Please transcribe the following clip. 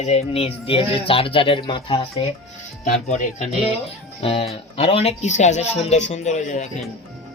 যে নিচ দিয়ে যে চার্জারের মাথা আছে, তারপর এখানে আরো অনেক কিছু আছে সুন্দর সুন্দর, এই যে দেখেন।